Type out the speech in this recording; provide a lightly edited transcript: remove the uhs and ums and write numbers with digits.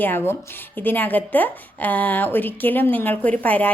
ആവും. ഇതിനകത്ത് ഒരിക്കലും നിങ്ങൾക്കൊരു